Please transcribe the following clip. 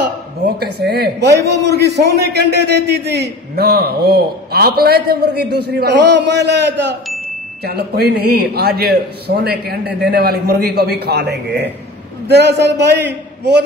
वो कैसे? भाई वो मुर्गी सोने के अंडे देती थी। ना, वो आप लाए थे मुर्गी दूसरी वाली? हाँ मैं लाया था। चलो कोई नहीं, आज सोने के अंडे देने वाली मुर्गी को भी खा लेंगे। दरअसल भाई वो।